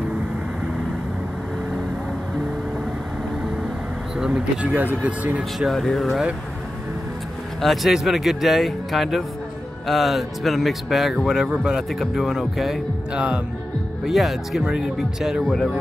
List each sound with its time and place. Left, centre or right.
4.2 s speech: centre
5.7 s speech: centre
7.6 s speech: centre
13.1 s speech: centre
14.0 s speech: centre